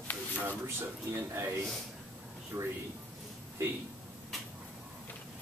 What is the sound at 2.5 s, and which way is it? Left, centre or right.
Speech, right.